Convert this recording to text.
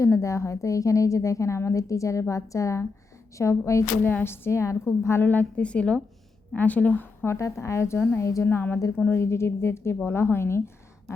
জন্য দেওয়া হয়। তো এখানে এই যে দেখেন আমাদের টিচারের বাচ্চারা সবাই চলে আসছে, আর খুব ভালো লাগতেছিল। আসলে হঠাৎ আয়োজন, এই জন্য আমাদের কোনো রিলেটিভদেরকে বলা হয়নি।